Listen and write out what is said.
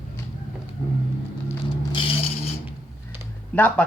Napa.